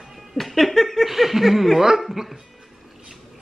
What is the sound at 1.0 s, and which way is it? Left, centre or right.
Speech, centre.